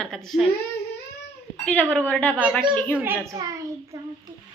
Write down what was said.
का ती शाळेत? तिच्याबरोबर डबा बाटली घेऊन जातो.